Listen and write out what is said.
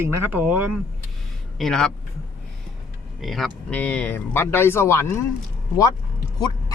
นะครับผม นี่นะครับ นี่ครับ นี่บันไดสวรรค์วัดพุทธ